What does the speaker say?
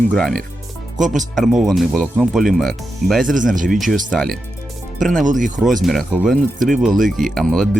Грамів. Корпус армований волокном полімер, безель з нержавіючої сталі. При невеликих розмірах Venu 3 великий AMOLED.